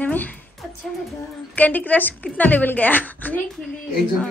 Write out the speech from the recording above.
अच्छा लगा। Candy crush कितना लेवल गया? नहीं खेली।